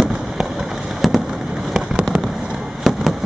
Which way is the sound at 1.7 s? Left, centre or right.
Centre.